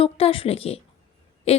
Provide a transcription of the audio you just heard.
লোকটা আসলে কে?